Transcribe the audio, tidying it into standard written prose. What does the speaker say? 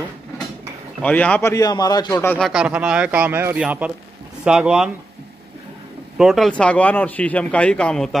और यहाँ पर ये हमारा छोटा सा कारखाना है, काम है। और यहाँ पर सागवान, टोटल सागवान और शीशम का ही काम होता।